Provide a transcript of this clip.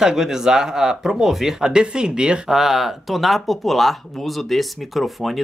Antagonizar, a promover, a defender, a tornar popular o uso desse microfone.